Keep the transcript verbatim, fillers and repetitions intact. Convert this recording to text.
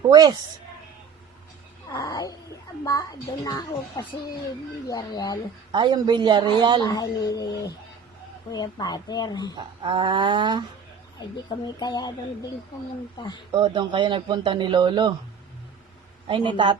Huwes. Ay, ba, doon na ako pa si Villarreal. Ah, yung Villarreal. Bahay ni Kuya Pater. Ah, Ay, di kami kaya doon din pumunta. Oh, doon kayo nagpunta ni Lolo. Ay, ni Tatay.